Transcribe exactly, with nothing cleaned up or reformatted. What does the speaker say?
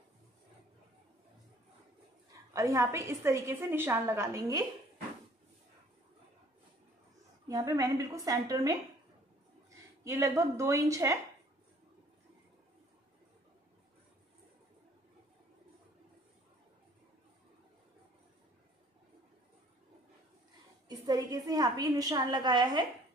और यहाँ पे इस तरीके से निशान लगा लेंगे। यहाँ पे मैंने बिल्कुल सेंटर में, ये लगभग दो इंच है, इस तरीके से यहाँ पे ये निशान लगाया है।